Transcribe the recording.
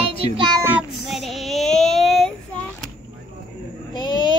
De calabresa.